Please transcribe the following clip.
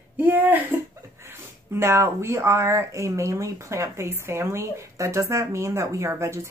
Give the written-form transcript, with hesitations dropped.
Yeah. Now, we are a mainly plant-based family. That does not mean that we are vegetarian.